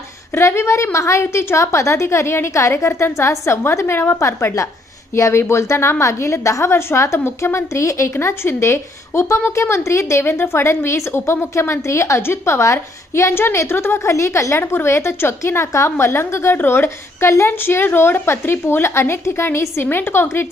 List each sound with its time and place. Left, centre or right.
0.3 s a woman's voice: left